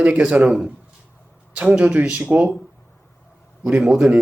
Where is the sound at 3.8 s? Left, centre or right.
Centre.